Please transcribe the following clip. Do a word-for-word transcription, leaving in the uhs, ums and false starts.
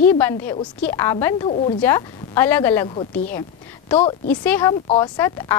बंध है उसकी आबंध ऊर्जा अलग अलग होती है। तो इसे हम औसत।